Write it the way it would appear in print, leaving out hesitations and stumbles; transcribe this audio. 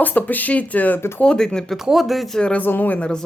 Просто пишіть, підходить, не підходить, резонує, не резонує.